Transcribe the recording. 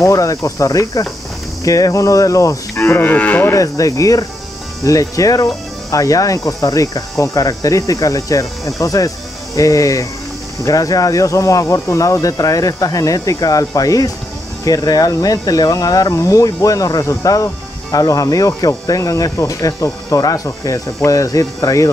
Mora de Costa Rica, que es uno de los productores de Gyr lechero allá en Costa Rica, con características lecheras. Entonces, gracias a Dios somos afortunados de traer esta genética al país, que realmente le van a dar muy buenos resultados a los amigos que obtengan estos torazos que se puede decir traídos.